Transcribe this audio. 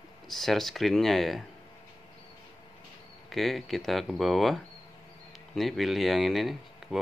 share screen-nya ya. Oke, kita ke bawah. Ini pilih yang ini nih.